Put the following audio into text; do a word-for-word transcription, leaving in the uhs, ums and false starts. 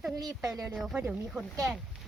ต้องรีบไปเร็วๆ เพราะเดี๋ยวมีคนแกล้ง